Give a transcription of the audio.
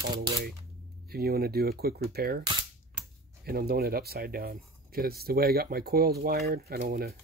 all the way if you want to do a quick repair. And I'm doing it upside down because the way I got my coils wired, I don't want to